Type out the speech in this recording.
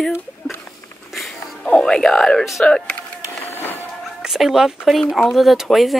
Oh my god, I'm shook. I love putting all of the toys